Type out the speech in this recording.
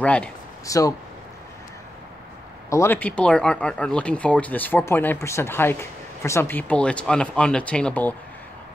Red. So a lot of people are looking forward to this 4.9% hike. For some people, it's unobtainable.